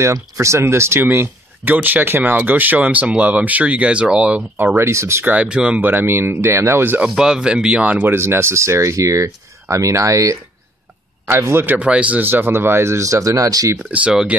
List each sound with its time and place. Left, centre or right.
0.0 s speech: right; by 4.5 s centre
4.7 s speech: right
5.2 s speech: centre
5.8 s speech: right
7.0 s speech: centre; by 11.7 s right
11.7 s speech: centre; by 13.7 s right
13.7 s speech: centre